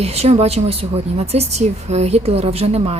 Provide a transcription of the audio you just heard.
Що ми бачимо сьогодні? Нацистів Гітлера вже немає.